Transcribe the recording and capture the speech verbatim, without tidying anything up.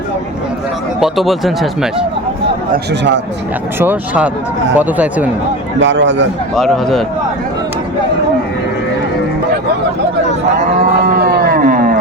কত বলছেন শেষ ম্যাচ? একশো সাত। একশো সাত। কত চাইছে উনি? বারো হাজার। বারো হাজার।